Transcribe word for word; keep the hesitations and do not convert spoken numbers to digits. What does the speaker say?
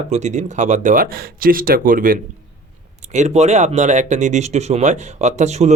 প্রতিদিন খাবার দেওয়ার চেষ্টা করবেন। এরপরে আপনারা একটা নির্দিষ্ট সময়, অর্থাৎ ষোলো।